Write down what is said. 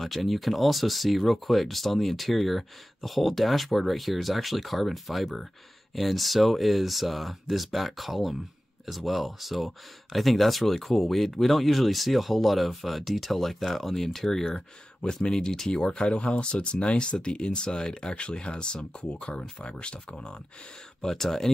And you can also see real quick, just on the interior, the whole dashboard right here is actually carbon fiber. And so is this back column as well. So I think that's really cool. We don't usually see a whole lot of detail like that on the interior with Mini GT or Kaido House. So it's nice that the inside actually has some cool carbon fiber stuff going on. But